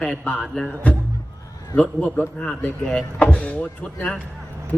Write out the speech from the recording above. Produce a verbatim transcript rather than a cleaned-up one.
แปดบาทแล้ว ลดหวบลดหาบเลยแก โอ้โห ชุดนะ